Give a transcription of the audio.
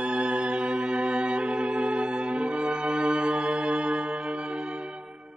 (no speech)